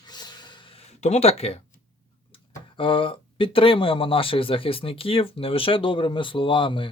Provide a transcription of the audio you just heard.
Тому таке. Підтримуємо наших захисників не лише добрими словами.